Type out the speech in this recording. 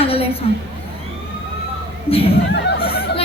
กันเลยค่ะ